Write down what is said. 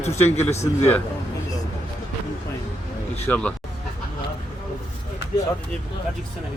Türkçen gelişsin diye. Unutmayın. İnşallah. Sadece birkaç sene.